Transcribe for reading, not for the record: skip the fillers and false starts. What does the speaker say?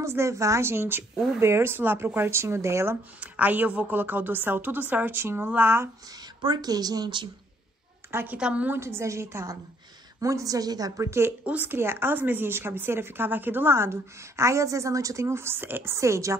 Vamos levar, gente, o berço lá pro quartinho dela. Aí eu vou colocar o dossel tudo certinho lá. Porque, gente, aqui tá muito desajeitado. Muito desajeitado, porque as mesinhas de cabeceira ficavam aqui do lado. Aí, às vezes, à noite eu tenho sede.